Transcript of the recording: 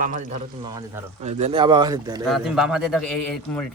বাম হাতে ধরো, তুমি বাম হাতে ধরো। দেন আবার দেন। না, তুমি বাম হাতে দেখো, এই এই মুড়িটা।